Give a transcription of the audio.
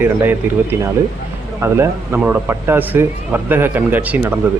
2024. அதில் நம்மளோட பட்டாசு வர்த்தக கண்காட்சி நடந்தது.